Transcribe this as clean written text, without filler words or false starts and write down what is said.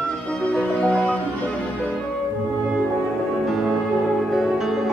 (no speech)